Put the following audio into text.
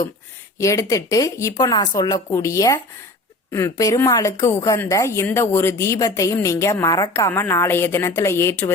எடுத்துட்டு இப்போ நான் சொல்லக்கூடிய பெருமாளுக்கு உகந்த இந்த ஒரு தீபத்தையும் நீங்க மறக்காம நாளைய தினத்துல ஏற்றுவது.